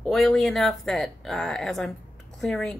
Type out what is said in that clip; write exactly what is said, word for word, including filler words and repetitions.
Oily enough that uh, as I'm clearing,